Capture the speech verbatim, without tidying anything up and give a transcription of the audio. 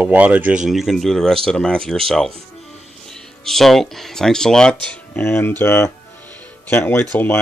Wattages, and you can do the rest of the math yourself. So, thanks a lot, and uh, can't wait till my